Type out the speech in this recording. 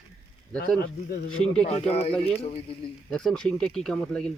দেখছেন শিংটা কি কেমন লাগিল? দেখছেন শিংটা কি কেমন লাগিল?